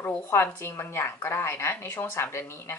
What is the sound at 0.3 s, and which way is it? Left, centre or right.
A woman's voice, left.